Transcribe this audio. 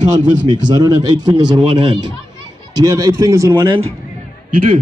Count with me, because I don't have 8 fingers on one hand. Do you have 8 fingers on one hand? You do.